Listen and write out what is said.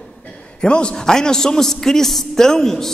Irmãos, aí nós somos cristãos.